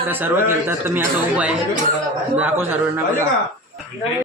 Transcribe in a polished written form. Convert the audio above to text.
आता सर्व खेळतात, तर मी असं उभं आहे. दाखव सर्वांना, बघा.